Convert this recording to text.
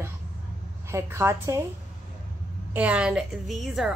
Hecate. And these are